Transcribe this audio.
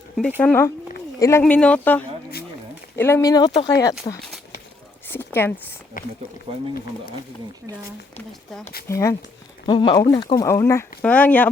Hindi ko no. Ilang minuto? Ilang minuto kaya to? Seconds. Dat is met de opwarming van de aarde, denk ik. Wala, basta. Ayan. Oh, mauna ko, mauna. Ang.